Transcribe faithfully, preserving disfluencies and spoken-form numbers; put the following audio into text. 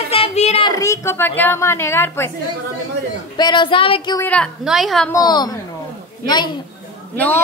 Se mira rico, ¿para qué vamos a negar, pues? Pero ¿sabe que hubiera? No hay jamón. No hay... No.